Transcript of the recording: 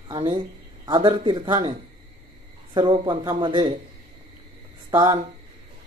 आणि आदरतीर्थाने सर्व पंथामध्ये स्थान.